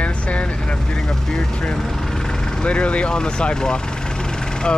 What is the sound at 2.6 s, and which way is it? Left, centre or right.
Speech, left.